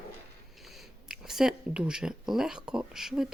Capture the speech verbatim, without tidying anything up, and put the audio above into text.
Все дуже легко, швидко.